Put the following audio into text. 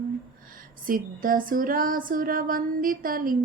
సిద్ధసురాసురవందితలింగం.